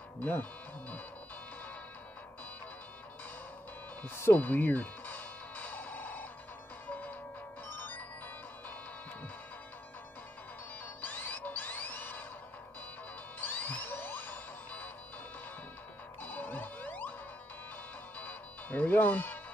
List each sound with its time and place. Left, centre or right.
0.2 s speech: left
4.3 s music: left
11.0 s music: left
13.4 s music: left
16.2 s music: left
18.2 s music: left